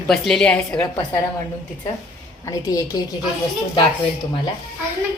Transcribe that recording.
बसलेली आहे सगळं पसारा मांडून तिचं आणि ती एक एक एक एक वस्तू दाखवेल तुम्हाला. अजून.